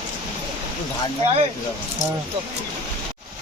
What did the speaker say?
হ্যাঁ।